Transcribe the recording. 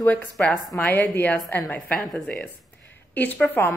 To express my ideas and my fantasies. Each performance.